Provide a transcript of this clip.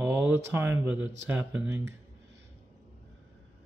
All the time, but it's happening.